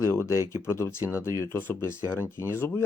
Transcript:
Деякі продавці надають особисті гарантійні зобов'язання.